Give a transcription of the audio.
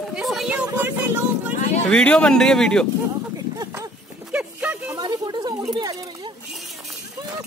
Video बन रही है, वीडियो। हमारी फोटो से ऊँट भी आ जाए भैया।